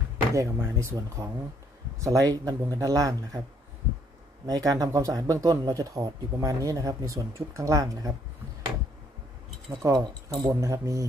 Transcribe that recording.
แยกออกมาในส่วนของสไลด์ด้านบนกับด้านล่างนะครับ ในการทำความสะอาดเบื้องต้นเราจะถอดอยู่ประมาณนี้นะครับ ในส่วนชุดข้างล่างนะครับ แล้วก็ข้างบนนะครับมี